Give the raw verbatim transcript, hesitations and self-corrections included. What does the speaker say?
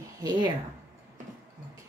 Hair. Okay.